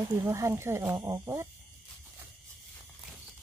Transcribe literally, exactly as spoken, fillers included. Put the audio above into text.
ที่บ่ทันเคยออกออกเบิด